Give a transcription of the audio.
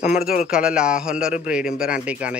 നമ്മുടെ കൊടുക്കാനുള്ള ലാഹോറിന്റെ ഒരു ബ്രീഡിംഗ് പെയർ ആണ്ടിക്കാണ്.